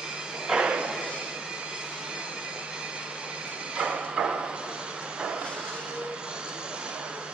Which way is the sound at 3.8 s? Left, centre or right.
Right.